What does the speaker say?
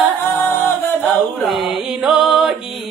Akataura Inoki.